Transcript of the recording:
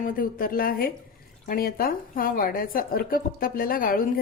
मध्ये उतरला आहे आणि आता हा वाड्याचा अर्क फक्त आपल्याला गाळून.